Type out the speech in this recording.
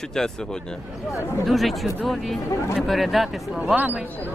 Відчуття сьогодні? Дуже чудові, не передати словами.